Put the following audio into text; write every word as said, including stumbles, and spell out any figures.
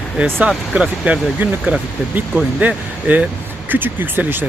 E, saatlik grafiklerde, günlük grafikte Bitcoin'de e, küçük yükselişler.